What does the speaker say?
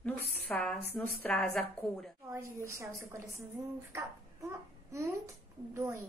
Nos traz a cura. Pode deixar o seu coraçãozinho ficar muito doente.